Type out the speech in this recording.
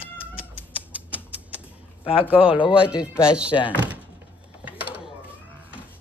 Paco, lo vuoi tu il pesce?